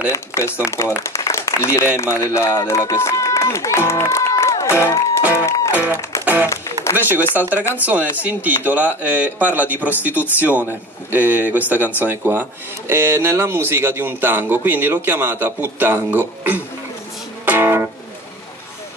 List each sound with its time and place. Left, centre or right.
0.1 s speech: left
1.0 s applause: left
2.0 s speech: left
5.4 s music: left
5.7 s speech: right
6.2 s music: right
7.0 s speech: right
17.5 s music: right